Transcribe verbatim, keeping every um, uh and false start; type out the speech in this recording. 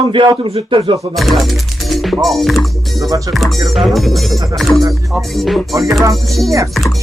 On wie o tym, że też został nagrany. O, zobaczymy Olgierdana? Olgierdan to się nie.